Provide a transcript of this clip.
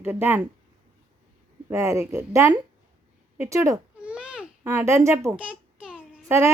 Good, done. Very good, done. ఇటు చూడు. Done చెప్పు. సరే.